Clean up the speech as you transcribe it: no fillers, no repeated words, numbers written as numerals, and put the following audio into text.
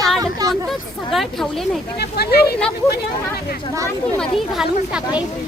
कोणतंच सगळं ठेवले नाही, पूर्ण पूर्ण मातीमध्ये घालून टाकले.